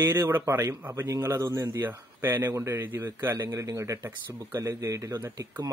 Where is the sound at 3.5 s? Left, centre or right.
Right.